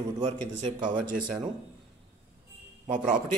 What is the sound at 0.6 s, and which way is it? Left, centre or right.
Speech, right.